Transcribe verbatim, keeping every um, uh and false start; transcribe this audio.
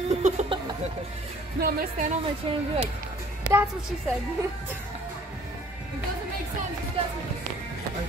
No, I'm gonna stand on my chair and be like, that's what she said. It doesn't make sense, but that's what she said.